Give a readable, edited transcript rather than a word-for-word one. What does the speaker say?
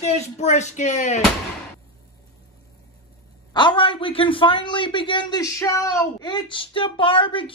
This brisket. All right, we can finally begin the show. It's the barbecue.